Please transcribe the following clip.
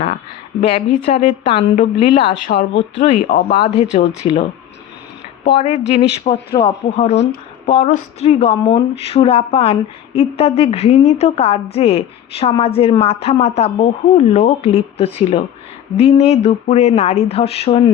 ব্যভিচারের তাণ্ডবলীলা সর্বত্রই অবাধে চলছিল। পরের জিনিসপত্র অপহরণ, পরস্ত্রী গমন, সুরাপান ইত্যাদি ঘৃণিত কার্যে সমাজের মাথা মাথা বহু লোক লিপ্ত ছিল। দিনে দুপুরে নারী ধর্ষণ,